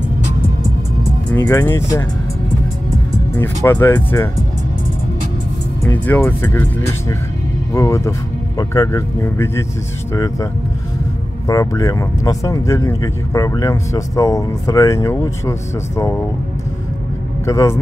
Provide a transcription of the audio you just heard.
Не гоните, не впадайте, не делайте, говорит, лишних выводов, пока, говорит, не убедитесь, что это проблема. На самом деле никаких проблем, все стало, настроение улучшилось, все стало... Когда